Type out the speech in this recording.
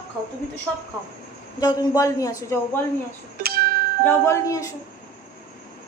খাও, তুমি তো সব খাও। যাও তুমি বল নিয়ে আসো, যাও বল নিয়ে আসো, যাও বল নিয়ে আসো।